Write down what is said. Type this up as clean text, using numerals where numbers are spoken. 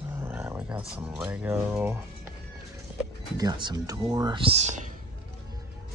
All right, we got some Lego. We got some dwarfs.